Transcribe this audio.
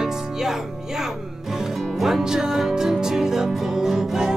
Yum, yum. One jumped into the pool.